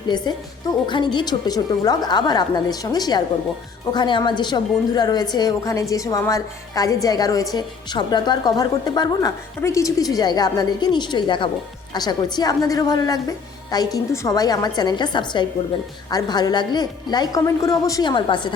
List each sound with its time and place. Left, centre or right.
0.1 s a woman's voice: centre